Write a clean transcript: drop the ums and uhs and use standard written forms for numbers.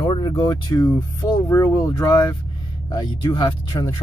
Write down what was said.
In order to go to full rear wheel drive, you do have to turn the truck.